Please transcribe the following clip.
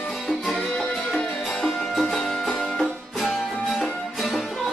Yeah.